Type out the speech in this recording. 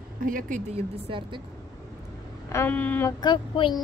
А який ти їв десертик? Какой?